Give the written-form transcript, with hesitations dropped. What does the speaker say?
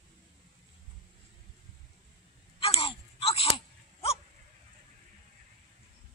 Okay, okay.